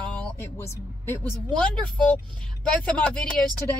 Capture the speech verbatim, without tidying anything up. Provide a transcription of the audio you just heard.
It was, it was wonderful. Both of my videos today.